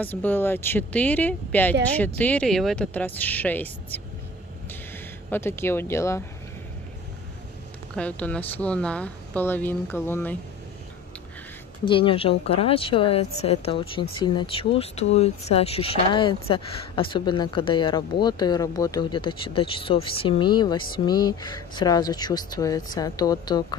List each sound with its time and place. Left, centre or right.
0.0 s speech: centre
4.6 s a sound: centre
7.9 s speech: centre
11.8 s speech: centre